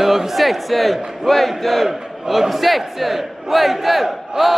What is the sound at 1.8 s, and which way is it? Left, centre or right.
A man's voice, centre.